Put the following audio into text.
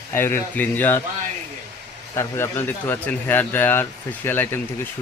আয়ুরের cleanser, তারপরে আপনারা দেখতে পাচ্ছেন hair dryer, facial item থেকে শুরু।